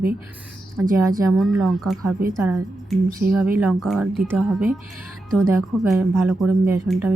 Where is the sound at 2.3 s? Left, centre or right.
Centre.